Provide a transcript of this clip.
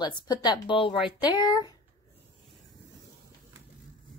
Let's put that bowl right there.